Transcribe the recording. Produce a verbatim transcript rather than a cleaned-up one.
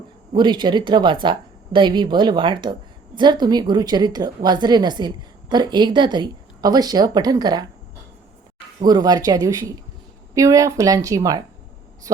गुरुचरित्र वाचा, दैवी बल वाढतं. जर तुम्ही गुरुचरित्र वाचले नसेल तर एकदा तरी अवश्य पठण करा. गुरुवारच्या दिवशी पिवळ्या फुलांची माळ.